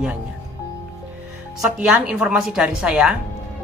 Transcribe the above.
Sekian informasi dari saya.